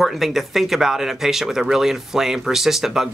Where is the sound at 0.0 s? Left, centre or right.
Centre.